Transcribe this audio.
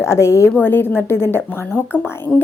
അതേപോലെ ഇരുന്നിട്ട് ഇതിന്റെ മണമൊക്കെ ഭയങ്കര.